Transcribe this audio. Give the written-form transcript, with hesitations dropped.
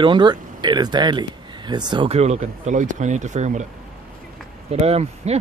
Under it, it is deadly. It's so cool looking. The lights kind of interfering with it. But yeah.